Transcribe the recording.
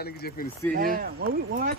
Nigga just finna sit here. When I